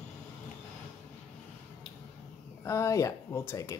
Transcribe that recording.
Yeah, we'll take it.